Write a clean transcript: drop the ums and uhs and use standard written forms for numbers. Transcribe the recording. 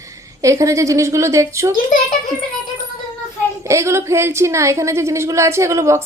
এখানে যে জিনিসগুলো দেখছো, কিন্তু এটা ফেলবে না, এটা কোনোদিনও ফেলতে। এগুলো ফেলছি না, এখানে যে জিনিসগুলো আছে এগুলো বক্স।